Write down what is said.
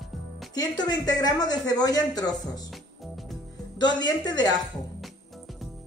120 gramos de cebolla en trozos, 2 dientes de ajo.